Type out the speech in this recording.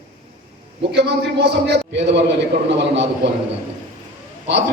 ముఖ్యమంత్రి మోసం చేస్తే పేద వర్గాలు ఎక్కడున్న వాళ్ళని ఆదుకోవాలని దాన్ని.